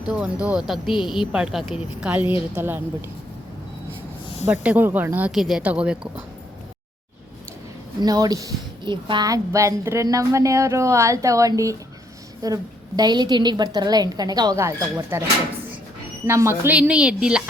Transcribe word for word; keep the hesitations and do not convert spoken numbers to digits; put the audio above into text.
ಒಂದು ತೆಗ್ದು ಈ ಪಾರ್ಟ್ಗೆ ಹಾಕಿದ್ದೀವಿ, ಖಾಲಿ ಇರುತ್ತಲ್ಲ ಅಂದ್ಬಿಟ್ಟು. ಬಟ್ಟೆಗಳು ಒಣಗಾಕಿದ್ದೆ, ತಗೋಬೇಕು. ನೋಡಿ, ಇವಾಗ ಬಂದರು ನಮ್ಮ ಮನೆಯವರು ಹಾಲು ತಗೊಂಡು. ಇವರು ಡೈಲಿ ತಿಂಡಿಗೆ ಬರ್ತಾರಲ್ಲ ಎಂಟು ಗಂಟೆಗೆ, ಅವಾಗ ಹಾಲು ತೊಗೊಬರ್ತಾರೆ ಫ್ರೆಂಡ್ಸ್. ನಮ್ಮ ಮಕ್ಕಳು ಇನ್ನೂ ಎದ್ದಿಲ್ಲ.